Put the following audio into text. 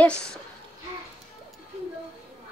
Yes.